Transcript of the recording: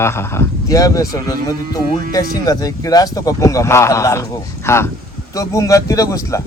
हा हा त्या बेसल डोस मध्ये तो उलट्या शिंगाचा एक किडा असतो का, भुंगा मोठा लाल हो, तो भुंगा तिला घुसला.